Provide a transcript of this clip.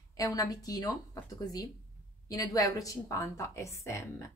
È un abitino fatto così, viene 2,50 € SM.